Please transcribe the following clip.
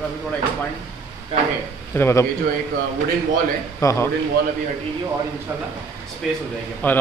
अभी थोड़ा एक्सपांड का है। अच्छा, मतलब ये जो एक वुडन वॉल है, वुडन वॉल अभी हटेगी और इंशाल्लाह स्पेस हो जाएगी। और।